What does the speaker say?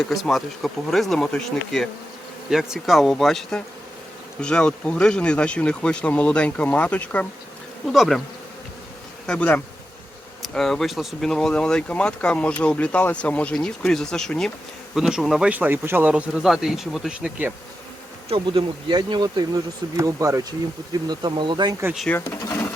Якась маточка, погризли маточники. Як цікаво, бачите? Вже от погрижений, значить, у них вийшла молоденька маточка. Ну добре, хай буде. Вийшла собі нова молоденька матка, може, обліталася, може, ні. Скоріше за все, що ні. Видно, що вона вийшла і почала розгризати інші маточники. Що, будемо об'єднувати, і вони вже собі оберуть, чи їм потрібна та молоденька, чи